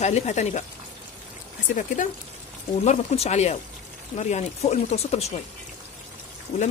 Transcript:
هقلبها تاني بقى، هسيبها كده، والنار ما تكونش عالية قوي، النار يعني فوق المتوسطة بشوية. ولما.